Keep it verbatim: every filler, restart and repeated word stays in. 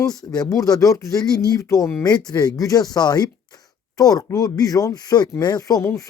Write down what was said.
Ve burada dört yüz elli Newton metre güce sahip torklu bijon sökme somun.